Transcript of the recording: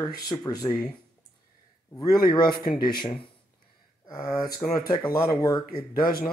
Super Z. Really rough condition. It's going to take a lot of work. It does not